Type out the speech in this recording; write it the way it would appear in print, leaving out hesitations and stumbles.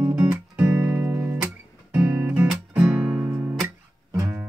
(no speech)